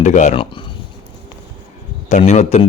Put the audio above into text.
കാരണം. തണ്ണിമത്തൻ.